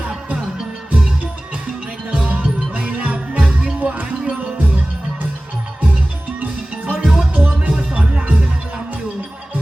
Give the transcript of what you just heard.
ลับป่ะ ไม่ตอบ ไม่หลับนั่งยิ้มหวานอยู่ เขารู้ตัวไหมว่าสอนรามกำลังลำอยู่